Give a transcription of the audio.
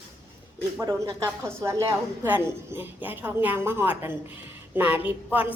อีกบ่โดนก็กลับเข้าสวนแล้วเพื่อนๆ นี่ยายทองย่างมาฮอดอันหน้าลิฟต์ก่อน